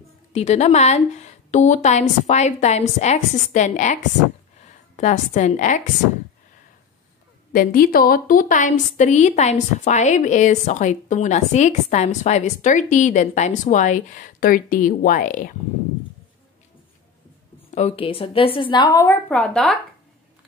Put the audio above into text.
Dito naman, 2 times 5 times x is 10x plus 10x. Then dito, 2 times 3 times 5 is, okay, ito muna, 6 times 5 is 30, then times y, 30y. Okay, so this is now our product.